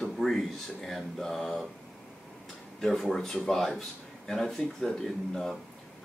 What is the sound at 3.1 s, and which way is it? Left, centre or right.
Speech, centre.